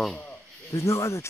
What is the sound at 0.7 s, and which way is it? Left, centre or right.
Speech, left.